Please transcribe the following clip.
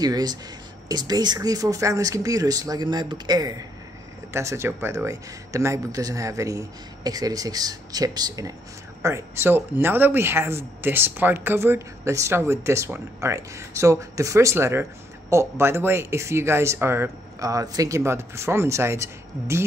Series is basically for fanless computers like a MacBook Air. That's a joke, by the way. The MacBook doesn't have any x86 chips in it. Alright, so now that we have this part covered, let's start with this one. Alright, so the first letter, oh, by the way, if you guys are thinking about the performance sides, these